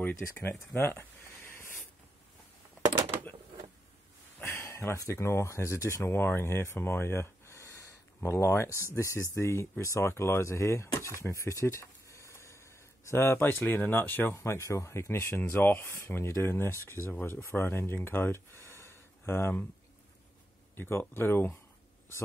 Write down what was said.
Already disconnected that. You'll have to ignore, there's additional wiring here for my my lights. This is the recyclizer here, which has been fitted. So basically, in a nutshell, make sure ignition's off when you're doing this, because otherwise it'll throw an engine code. You've got little